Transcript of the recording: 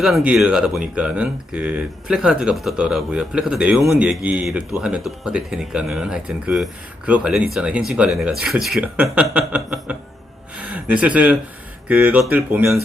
가는 길 가다 보니까는 그 플래카드가 붙었더라고요. 플래카드 내용은 얘기를 또 하면 또 폭파될 테니까는 하여튼 그거 관련 있잖아요. 흰신 관련해가지고 지금. 네, 슬슬 그것들 보면서.